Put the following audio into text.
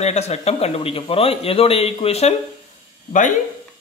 லேட்டஸ் rectum கண்டுபிடிக்க போகிறோம். எதோடைய equation? By.